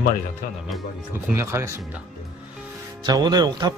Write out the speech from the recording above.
마리 이상 태어나면 10마리 이상. 공략하겠습니다. 네. 자, 오늘 옥탑.